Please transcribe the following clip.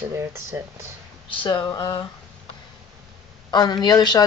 So there it sits. So, on the other side.